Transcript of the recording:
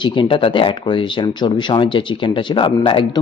চিকেনটা তাতে অ্যাড করে দিয়েছিলাম। চর্বি সমেত যে চিকেনটা ছিল, আপনারা একদম।